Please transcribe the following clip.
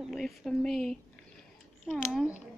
Away from me. Aww.